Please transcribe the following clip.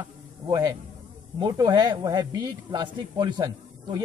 वो है मोटो है, वो है beat plastic pollution. तो ये।